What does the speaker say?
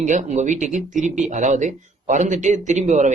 நீங்க உங்க வீட்டுக்கு திருப்பி, அதாவது பறந்துட்டு திரும்பி வர.